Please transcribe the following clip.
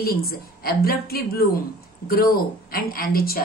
Feelings abruptly bloom, grow and enrich.